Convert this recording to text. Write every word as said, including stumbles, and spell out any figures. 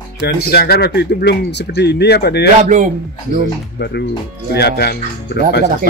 Dan sedangkan waktu itu belum seperti ini ya Pak De ya? Ya belum, belum. Baru ya. Kelihatan berapa ya, kita pakai.